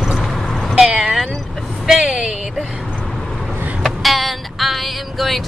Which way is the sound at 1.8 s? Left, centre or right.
Centre.